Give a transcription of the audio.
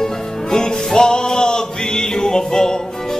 Um fado e uma voz.